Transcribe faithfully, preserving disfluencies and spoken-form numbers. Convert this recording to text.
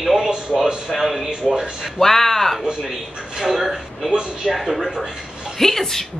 Normal squalus found in these waters. Wow. It wasn't any propeller, and it wasn't Jack the Ripper. He is.